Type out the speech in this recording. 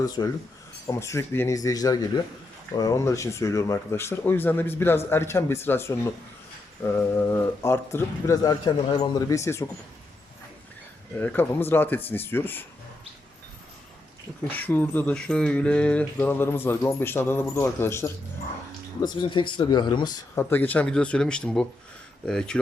Söyledim. Ama sürekli yeni izleyiciler geliyor. Onlar için söylüyorum arkadaşlar. O yüzden de biz biraz erken besi rasyonunu arttırıp biraz erkenden hayvanları besiye sokup kafamız rahat etsin istiyoruz. Bakın şurada da şöyle danalarımız var. 15 tane dana burada var arkadaşlar. Burası bizim tek sıra bir ahırımız. Hatta geçen videoda söylemiştim bu kilo.